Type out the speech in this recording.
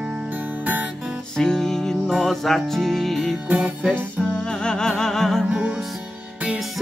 Se nós a ti confessarmos e